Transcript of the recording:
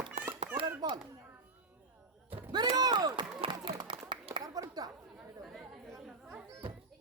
পরের বল। Very good, ঠিক আছে। তারপরেরটা।